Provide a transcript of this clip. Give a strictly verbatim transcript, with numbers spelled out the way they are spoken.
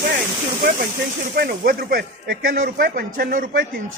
ऐंशी रुपये, पंच्याऐंशी रुपये, नव्वद रुपये, एक्क्याण्णव रुपये, पंच्याण्णव रुपये, तीनशे.